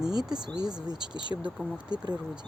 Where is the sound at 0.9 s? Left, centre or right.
Right.